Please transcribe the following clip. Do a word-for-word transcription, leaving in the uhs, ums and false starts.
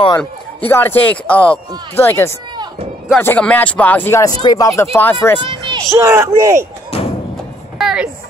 On. You gotta take, uh, like a, you gotta take a matchbox. You gotta scrape off the phosphorus. Shut up, Nate!